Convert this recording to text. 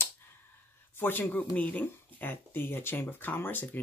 Fortune Group meeting at the Chamber of Commerce. If you're